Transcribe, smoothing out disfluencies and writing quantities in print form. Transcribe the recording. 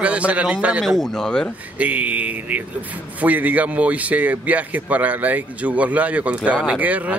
Nómbrame uno, a ver. Y fui, digamos, hice viajes para la ex Yugoslavia cuando estaban en guerra.